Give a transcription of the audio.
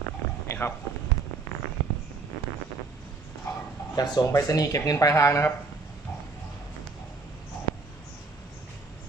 นี่ครับ จัดส่งไปรษณีย์เก็บเงินปลายทางนะครับ